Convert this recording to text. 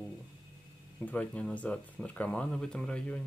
2 дня назад наркомана в этом районе.